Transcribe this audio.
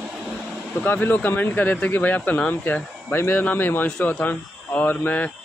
तो काफ़ी लोग कमेंट कर रहे थे कि भाई आपका नाम क्या है। भाई मेरा नाम है हिमांशु चौहान और मैं